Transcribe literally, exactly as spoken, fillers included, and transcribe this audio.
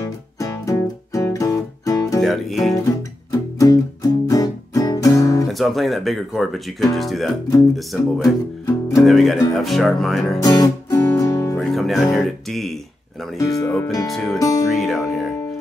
Down to E. And so I'm playing that bigger chord, but you could just do that this simple way. And then we got an F sharp minor. We're gonna come down here to D, and I'm gonna use the open two and three down here.